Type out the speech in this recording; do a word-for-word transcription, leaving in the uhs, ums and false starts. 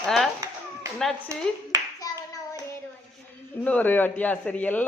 ஆ, என்னாச்சு? இன்னும் ஒரு வாட்டியா? சரி, எல்லாம்.